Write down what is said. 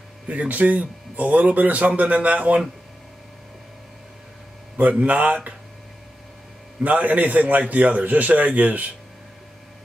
You can see a little bit of something in that one, but not anything like the others. This egg is